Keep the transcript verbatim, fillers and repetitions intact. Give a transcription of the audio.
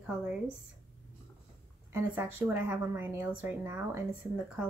Colors, and it's actually what I have on my nails right now, and it's in the color.